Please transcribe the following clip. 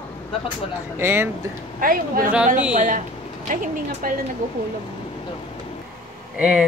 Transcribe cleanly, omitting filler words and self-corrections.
Dapat wala talaga. And Ay, yung Marami. walang wala. Ay, hindi nga pala naguhulog dito. And